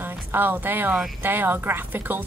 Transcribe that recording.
Nice. Oh, they are graphical.